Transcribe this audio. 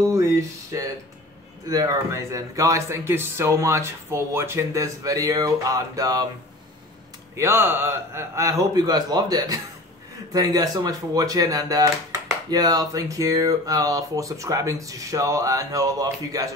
Holy shit. They are amazing. Guys, thank you so much for watching this video, and yeah, I hope you guys loved it. Thank you guys so much for watching, and yeah, thank you for subscribing to the show. I know a lot of you guys are